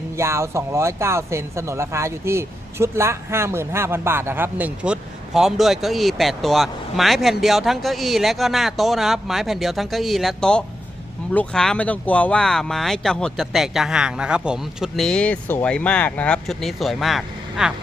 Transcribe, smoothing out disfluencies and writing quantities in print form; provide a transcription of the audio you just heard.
ยาว 209 เซนสนนราคาอยู่ที่ชุดละ 55,000 บาทนะครับ 1 ชุด พร้อมด้วยเก้าอี้ 8 ตัว ไม้แผ่นเดียวทั้งเก้าอี้และก็หน้าโต๊ะนะครับ ไม้แผ่นเดียวทั้งเก้าอี้และโต๊ะ ลูกค้าไม่ต้องกลัวว่าไม้จะหดจะแตกจะห่างนะครับผมชุดนี้สวยมากนะครับ ชุดนี้สวยมากอ่ะ